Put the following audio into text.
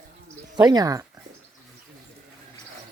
ใส่หญ้า